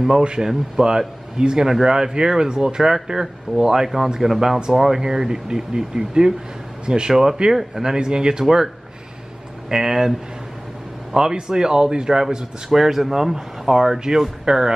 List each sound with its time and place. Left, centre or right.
0.2 s speech: right
9.7 s speech: centre
11.1 s speech: centre
12.6 s speech: centre